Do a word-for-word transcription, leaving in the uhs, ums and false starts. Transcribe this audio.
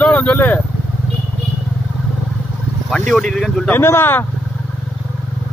சொல்லு. வண்டி ஓட்டிட்டு இருக்கேன்னு சொல்லிட்டு. என்னமா?